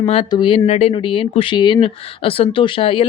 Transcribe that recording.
ಮಾತು, ಏನು ನಡೆನುಡಿ, ಏನು ಖುಷಿ, ಏನು ಸಂತೋಷ ಎಲ್ಲ.